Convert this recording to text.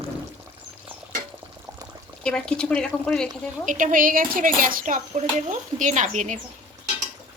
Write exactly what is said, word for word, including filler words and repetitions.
এবার কিছুক্ষণ এরকম করে রেখে দেবো। এটা হয়ে গেছে, এবার গ্যাসটা অফ করে দেবো, দিয়ে নামিয়ে নেব।